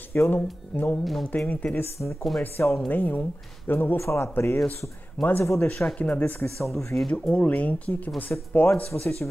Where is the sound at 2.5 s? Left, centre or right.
Left.